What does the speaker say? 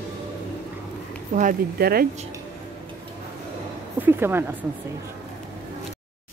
وهذه الدرج، وفي كمان أسانسير.